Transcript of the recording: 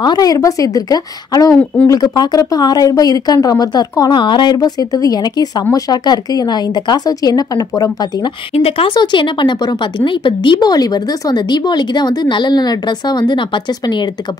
6000 ரூபாய் சேர்த்துருக்கேன். ஆனால் உங்களுக்கு பார்க்குறப்ப 6000 ரூபாய் இருக்கான்ற மாதிரி தான் இருக்கும். ஆனால் 6000 ரூபாய் சேர்த்தது எனக்கே செம்ம ஷாக்காக இருக்குது. ஏன்னா இந்த காசை வச்சு என்ன பண்ண போகிறோம் பார்த்தீங்கன்னா, இப்போ தீபாவளி வருது. ஸோ அந்த தீபாவளிக்கு தான் வந்து நல்ல நல்ல ட்ரெஸ்ஸாக வந்து நான் பர்ச்சேஸ் பண்ணி எடுத்துக்க.